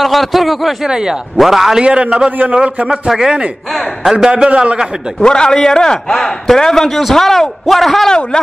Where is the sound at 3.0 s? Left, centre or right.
Centre.